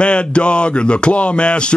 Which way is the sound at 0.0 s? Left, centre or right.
Left.